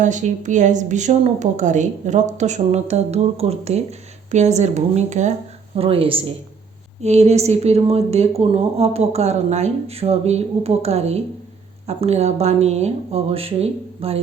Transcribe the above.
পেঁয়াজ ভীষণ উপকারী, রক্তশূন্যতা দূর করতে পেঁয়াজের ভূমিকা রয়েছে। এই রেসিপির মধ্যে কোনো অপকার নাই, সবই উপকারী। আপনারা বানিয়ে অবশ্যই বাড়ি।